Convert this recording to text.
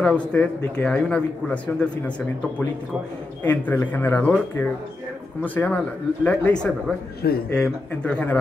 Usted de que hay una vinculación del financiamiento político entre el generador, que, ¿cómo se llama? La LIC, ¿verdad? Sí. Entre el generador.